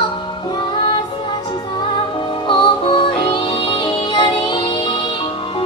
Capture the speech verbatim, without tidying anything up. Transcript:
優しさ思いやり。